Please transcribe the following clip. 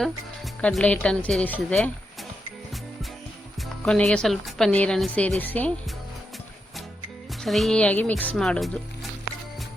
ಕಡಲೆ ಹಿಟ್ಟನ್ನು ಸೇರಿಸಿದೆ. ಕೊನೆಗೆ ಸ್ವಲ್ಪ ನೀರನ್ನು ಸೇರಿಸಿ ಸರಿಯಾಗಿ ಮಿಕ್ಸ್ ಮಾಡೋದು.